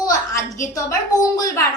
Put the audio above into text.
আজকে তো আবার মঙ্গলবার।